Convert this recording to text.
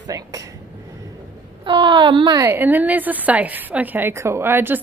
Think. Oh, mate, and then there's a safe. Okay, cool. I just